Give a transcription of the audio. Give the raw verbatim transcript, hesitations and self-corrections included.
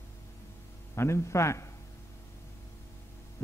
And in fact,